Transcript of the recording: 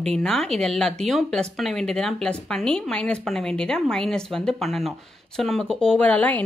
அப்படின்னா இது எல்லாத்தையும் ப்ளஸ் பண்ண வேண்டியதெல்லாம் ப்ளஸ் பண்ணி மைனஸ் பண்ண வேண்டியதை மைனஸ் வந்து பண்ணணும். ஸோ நமக்கு ஓவராலாக.